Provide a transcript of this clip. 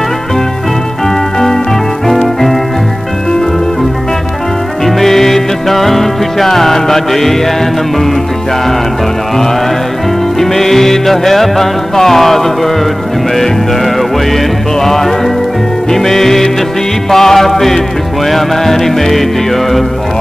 He made the sun to shine by day and the moon to shine by night. He made the heavens for the birds to make their way in flight. He made the sea for fish to swim, and he made the earth for